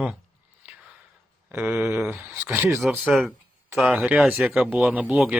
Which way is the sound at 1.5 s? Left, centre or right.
Right.